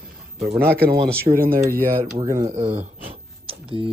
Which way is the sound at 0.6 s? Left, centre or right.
Right.